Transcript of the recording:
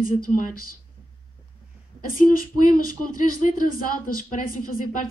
Luísa Tomares. Assina os poemas com três letras altas que parecem fazer parte.